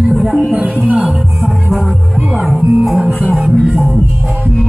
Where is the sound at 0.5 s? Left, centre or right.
Right.